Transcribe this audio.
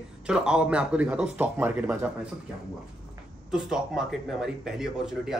चलो आओ अब मैं आपको दिखाता हूँ स्टॉक मार्केट में आज अपने साथ क्या हुआ। तो स्टॉक मार्केट में हमारी पहली अपॉर्चुनिटी।